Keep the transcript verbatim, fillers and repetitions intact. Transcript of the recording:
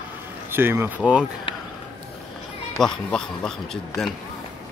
شيء من فوق ضخم ضخم ضخم جدا.